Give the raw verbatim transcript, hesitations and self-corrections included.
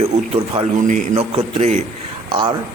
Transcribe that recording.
উত্তর ফাল্গুনী নক্ষত্রে। আর।